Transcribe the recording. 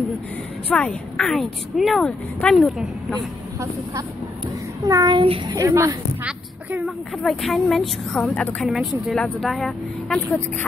2, 1, 0. 3 Minuten noch. Hast du Cut? Nein, ich mach Cut. Okay, wir machen Cut, weil kein Mensch kommt. Also keine Menschenseele. Also daher ganz kurz Cut.